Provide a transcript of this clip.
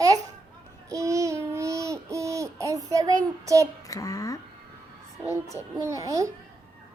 SEVEN 7 7 ครับ 7 7มีไหน?